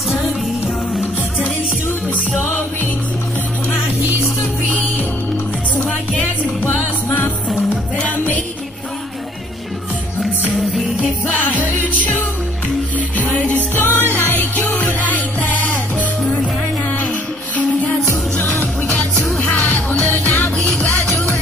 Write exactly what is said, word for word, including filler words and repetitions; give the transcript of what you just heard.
Turn me on, telling stupid stories on my history. So I guess it was my fault that I made you think. I'm sorry if I hurt you. I just don't like you like that. Nah, nah, nah. We got too drunk, we got too high on the night we graduated.